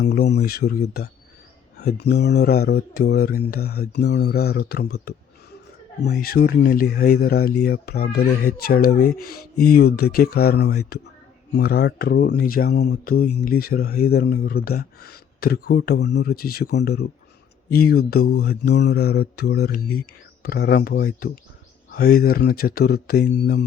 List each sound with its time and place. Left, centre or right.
0.0 s speech: left